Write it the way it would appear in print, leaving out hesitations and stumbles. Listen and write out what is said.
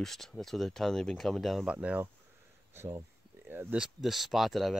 That's where the time they've been coming down about now. So yeah, this spot that I've